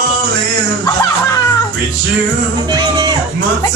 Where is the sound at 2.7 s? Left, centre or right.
Centre.